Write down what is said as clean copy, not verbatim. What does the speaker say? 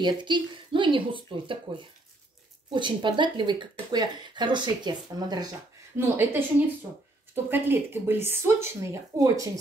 Редкий, но и не густой такой. Очень податливый, как такое хорошее тесто на дрожжах. Но это еще не все. Чтобы котлетки были сочные, очень.